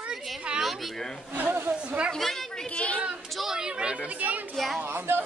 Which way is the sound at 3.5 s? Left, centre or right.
Right.